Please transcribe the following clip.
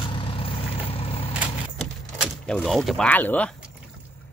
Cho gỗ cho bá lửa.